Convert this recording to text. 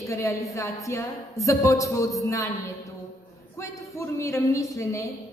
Реализация започва от знанието, което формира мислене.